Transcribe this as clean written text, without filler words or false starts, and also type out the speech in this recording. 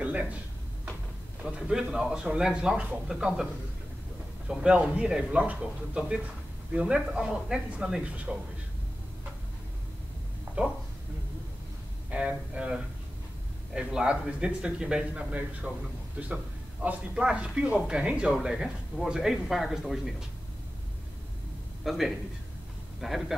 Lens. Wat gebeurt er nou als zo'n lens langskomt? Dan kan dat zo'n bel hier even langskomt, dat dit deel net allemaal net iets naar links verschoven is. Toch? En even later is dit stukje een beetje naar beneden verschoven. Dus dat, als die plaatjes puur over elkaar heen zou leggen, dan worden ze even vaak als het origineel. Dat werkt niet. Nou heb ik daar